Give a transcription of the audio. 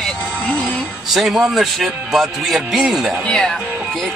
Same ownership, but we are beating them. Yeah. Okay?